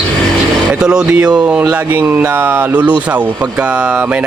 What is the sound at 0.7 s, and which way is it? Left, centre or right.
Speech, centre.